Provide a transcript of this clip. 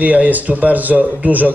Jest tu bardzo dużo.